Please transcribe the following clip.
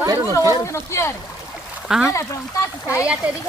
Pero no quiere. No quiere. Ajá. Ya le preguntaste, ella te dijo.